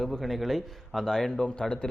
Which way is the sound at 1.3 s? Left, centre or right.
Left.